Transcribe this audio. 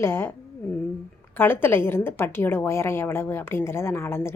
கழுத்தில் இருந்து பட்டியோட உயரம் எவ்வளவு அப்படிங்கிறத நான் அளந்து.